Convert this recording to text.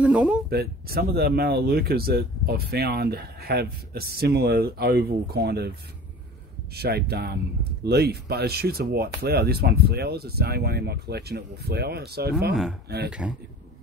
Than normal? But some of the Melaleucas that I've found have a similar oval kind of shaped leaf, but it shoots a white flower. This one flowers. It's the only one in my collection that will flower so far. And okay. It